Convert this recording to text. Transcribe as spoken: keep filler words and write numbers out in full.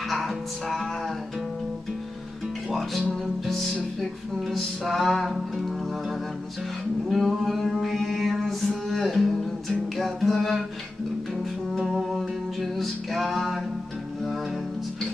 High tide, watching the Pacific from the sidelines. We know what it means to live together, looking for more than just guidelines.